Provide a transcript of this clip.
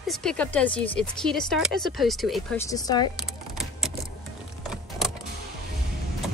This pickup does use its key to start as opposed to a push to start.